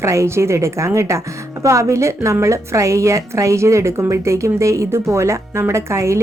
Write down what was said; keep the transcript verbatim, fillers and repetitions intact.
Fry ചെയ്തെടുക്കാം കേട്ടോ. അപ്പോൾ അവിൽ നമ്മൾ ഫ്രൈ ഫ്രൈ ചെയ്തെടുക്കുമ്പോഴത്തേക്കും ദേ ഇതുപോലെ നമ്മുടെ കയ്യിൽ.